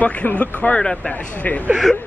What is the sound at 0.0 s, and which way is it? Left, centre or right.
Speech, left.